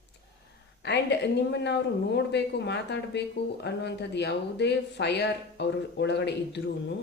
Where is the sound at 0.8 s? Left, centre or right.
Left.